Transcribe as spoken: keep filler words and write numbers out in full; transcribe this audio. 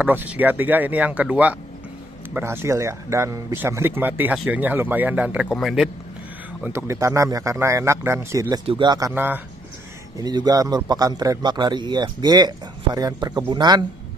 Dosis G A tiga ini yang kedua berhasil ya, dan bisa menikmati hasilnya lumayan dan recommended untuk ditanam ya, karena enak dan seedless juga, karena ini juga merupakan trademark dari I F G varian perkebunan.